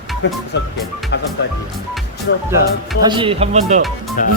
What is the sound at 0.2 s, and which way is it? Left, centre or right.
Music, left.